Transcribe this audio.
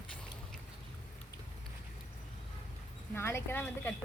நாளைக்கெல்லாம் வந்து கட்.